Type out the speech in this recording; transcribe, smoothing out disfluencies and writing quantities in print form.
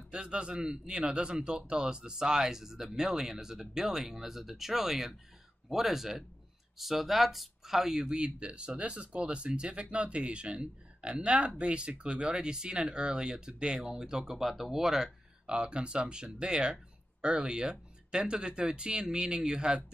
This doesn't, you know, doesn't tell us the size. Is it a million? Is it a billion? Is it a trillion? What is it? So that's how you read this. So this is called a scientific notation. And that basically, we already seen it earlier today when we talk about the water consumption there earlier. 10 to the 13, meaning you have